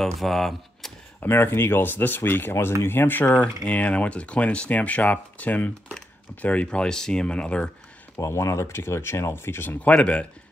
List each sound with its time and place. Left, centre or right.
0.0 s speech: centre
1.2 s speech: left; by 7.7 s centre
8.2 s speech: left
9.8 s speech: centre